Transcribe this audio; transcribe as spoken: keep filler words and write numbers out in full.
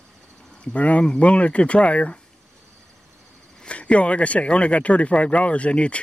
But I'm willing to try her. You know, like I say, I only got thirty-five dollars in each.